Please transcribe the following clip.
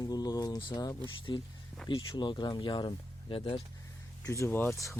Qulluq olunsa, bu şitil 1 kiloqram yarım qədər gücü var.